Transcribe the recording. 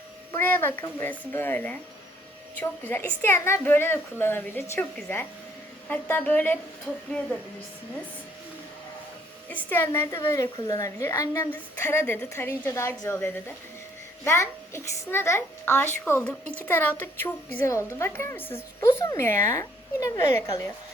Buraya bakın, burası böyle. Çok güzel. İsteyenler böyle de kullanabilir. Çok güzel. Hatta böyle toplayabilirsiniz. İsteyenler de böyle kullanabilir. Annem dedi tara dedi. Tarayınca daha güzel oluyor dedi. Ben ikisine de aşık oldum. İki tarafta çok güzel oldu. Bakar mısınız? Bozulmuyor ya. Yine böyle kalıyor.